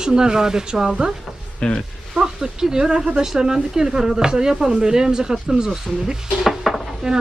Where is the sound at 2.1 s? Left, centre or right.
Centre.